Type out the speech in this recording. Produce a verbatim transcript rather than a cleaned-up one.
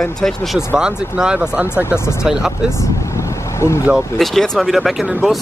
Ein technisches Warnsignal, was anzeigt, dass das Teil ab ist. Unglaublich. Ich gehe jetzt mal wieder back in den Bus.